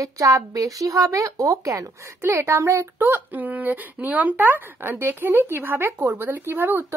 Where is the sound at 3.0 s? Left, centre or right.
Right.